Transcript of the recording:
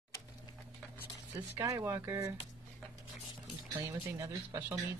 This is Skywalker. He's playing with another special needs.